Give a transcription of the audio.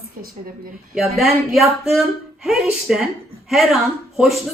Keşfedebilirim? Ya ben yaptığım her işten her an hoşnut.